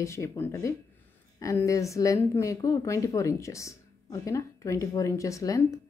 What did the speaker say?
Shape ఉంటుంది. And this length మీకు 24 inches, ఓకేనా? 24 inches length.